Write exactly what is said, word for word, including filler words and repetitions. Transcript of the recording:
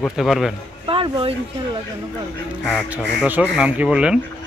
করতে পারবেন? পারবো ইনশাল্লাহ, কেন পারবো না? আচ্ছা, তো দর্শক নাম কি বললেন?